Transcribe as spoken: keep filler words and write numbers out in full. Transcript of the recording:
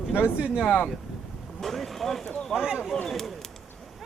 Для гасіння.